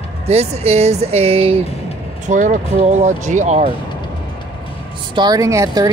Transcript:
This is a Toyota Corolla GR, starting at